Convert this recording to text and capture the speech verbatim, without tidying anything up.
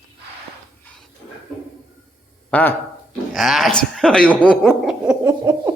हा. आठ. अयो.